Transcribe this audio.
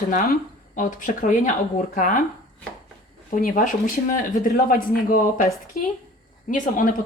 Zaczynam od przekrojenia ogórka, ponieważ musimy wydrylować z niego pestki. Nie są one